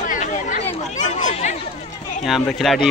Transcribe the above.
यहाँ हाम्रो खेलाडी।